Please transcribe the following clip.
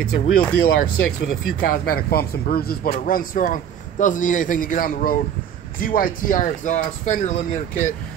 It's a real deal R6 with a few cosmetic bumps and bruises, but it runs strong, doesn't need anything to get on the road. GYTR exhaust, fender eliminator kit.